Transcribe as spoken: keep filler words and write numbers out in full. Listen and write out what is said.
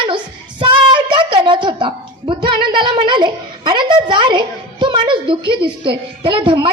माणूस सारखा कणत होता. बुद्ध आनंदाला म्हणाले, "आनंदा, जा रे, तो माणूस दुःखी दिसतोय, त्याला धम्मा.